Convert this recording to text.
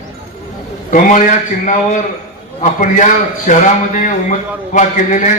कमळ या चिन्हावर आपण या शहरामध्ये उमेदवार उभा केलेले.